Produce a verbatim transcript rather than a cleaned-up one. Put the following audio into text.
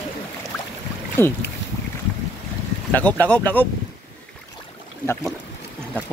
Hmm. Dakop, dakop, dakop. Dakop. Dakop.